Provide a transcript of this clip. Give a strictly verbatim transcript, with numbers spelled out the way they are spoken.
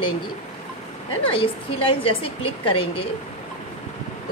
मिलेंगी, है ना। ये थ्री लाइंस जैसे क्लिक करेंगे।